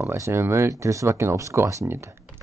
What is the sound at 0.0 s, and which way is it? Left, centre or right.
Speech, right.